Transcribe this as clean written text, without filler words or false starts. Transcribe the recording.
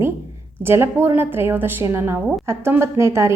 ಜಲಪೂರ್ಣ ತ್ರಯೋದಶಿಯನ್ನು ನಾವು 19ನೇ ತಾರೀಕು.